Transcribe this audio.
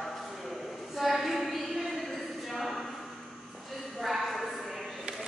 So if you beat him in this jump, just wrap the stanchion.